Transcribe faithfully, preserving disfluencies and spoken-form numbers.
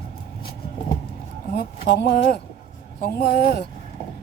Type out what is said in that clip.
สองมือ สองมือ